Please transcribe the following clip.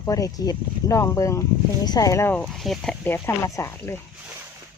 บ่ได้กรีดลองเบิงเพิ่นใส่แล้วเฮ็ดแบบธรรมศาสตร์เลย